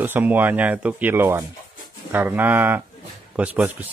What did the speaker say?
Semuanya itu kiloan karena bos-bos besar.